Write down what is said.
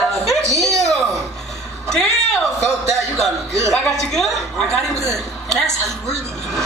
Damn. Damn. I felt that. You got me good. I got you good? I got him good. And that's how you really.